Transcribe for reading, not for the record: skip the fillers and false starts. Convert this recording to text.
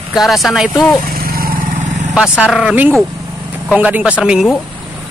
Ke arah sana itu Pasar Minggu, Konggading Pasar Minggu.